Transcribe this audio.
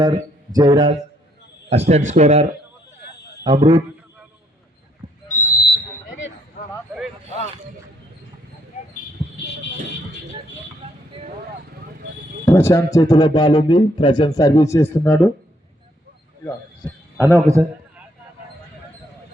Jayaraj, assistant scorer Amrut. Prashanth చేతిలో ball ఉంది. Prashanth service చేస్తున్నాడు. అన్న ఒకసారి.